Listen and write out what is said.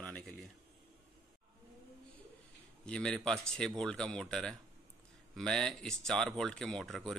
बनाने के लिए। ये मेरे पास 6 वोल्ट का मोटर है। मैं इस 4 वोल्ट के मोटर को।